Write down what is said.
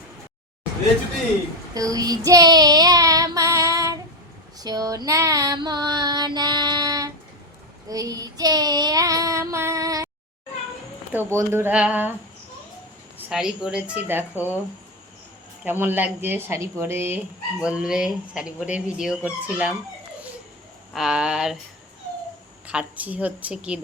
তুই যে আমার সোনা মনা, তুই যে আমার। তো বন্ধুরা, শাড়ি পরেছি, দেখো কেমন লাগছে শাড়ি পরে বলবে। শাড়ি পরে ভিডিও করছিলাম। আর খাচ্ছি হচ্ছে কি।